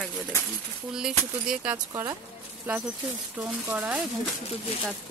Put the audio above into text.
থাকবে দেখুন, ফুললি সুতো দিয়ে কাজ করা, প্লাস হচ্ছে স্টোন করা এবং সুতো দিয়ে কাজ।